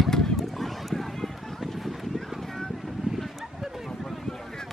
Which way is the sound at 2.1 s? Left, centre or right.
Centre.